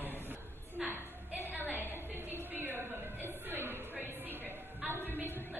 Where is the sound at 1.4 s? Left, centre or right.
Right.